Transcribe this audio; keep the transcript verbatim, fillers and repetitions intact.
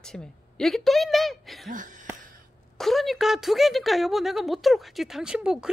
아침에 여기 또 있네. 그러니까 두 개니까 여보 내가 못 들고 가지. 당신 보고.